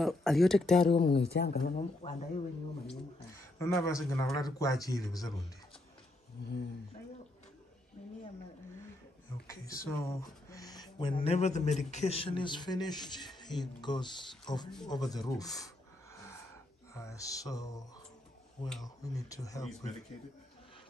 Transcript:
Aliyo daktari wamwichangakho nomukhwandaye wenywe omanye omukhana. Nono aba singa nakhola ari kwachile busa lundi. Okay, so whenever the medication is finished, it goes off over the roof. So, well, we need to help He's medicated?